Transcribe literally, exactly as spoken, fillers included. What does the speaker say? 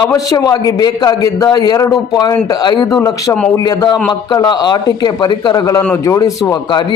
ಅವಶ್ಯವಾಗಿ ಬೇಕಾಗಿದ್ದ ಎರಡು ಪಾಯಿಂಟ್ ಐದು ಲಕ್ಷ ಮೌಲ್ಯದ ಮಕ್ಕಳ ಆಟಿಕೆ ಪರಿಕರಗಳನ್ನು ಜೋಡಿಸುವ ಕಾರ್ಯ.